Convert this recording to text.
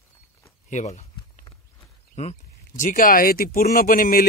हे बघा, जी काय आहे ती पूर्णपणे मेली.